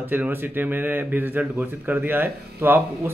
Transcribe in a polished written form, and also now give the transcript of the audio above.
university में भी result घोषित कर दिया है, तो आप उस